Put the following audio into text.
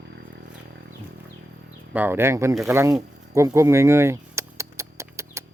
บ่าวแดงเพิ่นก็กำลังก้มๆเงยๆ